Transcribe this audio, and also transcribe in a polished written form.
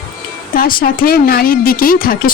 তার সাথে নারীর দিকেই থাকে।